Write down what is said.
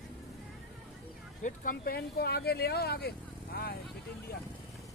Fit campaign को आगे ले आओ, आगे। हाँ, फिट इंडिया।